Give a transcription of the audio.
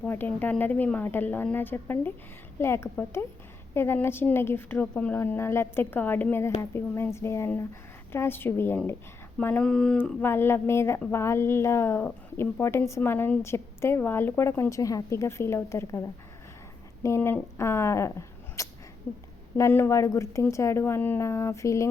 Important అన్నది మీ మాటల్లో అన్నా చెప్పండి, లేకపోతే ఏదన్నా చిన్న గిఫ్ట్ రూపంలో అన్నా, లేకపోతే కార్డు మీద happy women's day అన్నా రాసి చూపించండి. మనం వాళ్ళ మీద వాళ్ళ ఇంపార్టెన్స్ మనం చెప్తే వాళ్ళు కూడా కొంచెం హ్యాపీగా ఫీల్ అవుతారు కదా. నేను నన్ను వాడు గుర్తించాడు అన్న ఫీలింగ్.